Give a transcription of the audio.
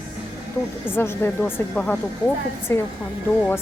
Тут завжди досить багато покупців, до